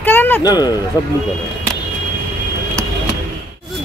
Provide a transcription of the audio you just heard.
Colour না? না না না, সব ব্লু কালার।